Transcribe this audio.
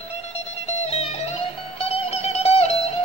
(no speech)